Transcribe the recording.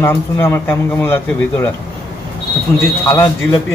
নাম শুনে আমার কেমন কেমন লাগছে ভিতরে। শুনছি ছালার জিলাপি।